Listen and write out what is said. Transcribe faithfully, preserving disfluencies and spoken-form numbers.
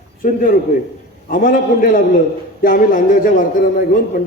शून्य रुपये. आम्हाला पुण्य लाभलं की आम्ही लांजाच्या वारकऱ्यांना घेऊन पंढ.